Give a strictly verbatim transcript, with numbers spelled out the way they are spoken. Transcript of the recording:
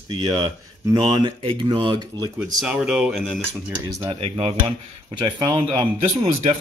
The uh, non-eggnog liquid sourdough, and then this one here is that eggnog one, which I found. Um, this one was definitely